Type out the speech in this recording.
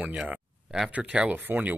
After California.